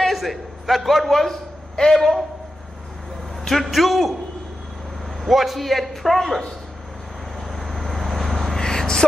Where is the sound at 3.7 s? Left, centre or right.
Centre.